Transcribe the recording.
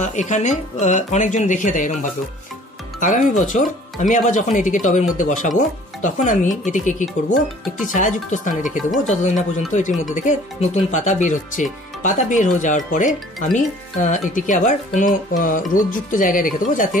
এখানে অনেকজন রেখে দেয় এরকমভাবেও। আগামী বছর আমি আবার যখন এটিকে টবের মধ্যে বসাবো তখন আমি এটিকে কি করব, একটি ছায়াযুক্ত স্থানে রেখে দেবো যতদিন না পর্যন্ত এটির মধ্যে থেকে নতুন পাতা বের হচ্ছে। পাতা বের হয়ে যাওয়ার পরে আমি এটিকে আবার কোনো রোদযুক্ত জায়গায় রেখে দেবো যাতে